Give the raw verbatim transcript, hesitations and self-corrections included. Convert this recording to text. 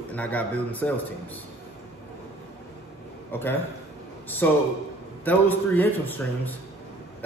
And I got building sales teams. Okay? So those three income streams.